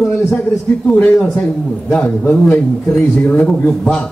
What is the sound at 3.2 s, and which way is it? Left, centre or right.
Speech, left.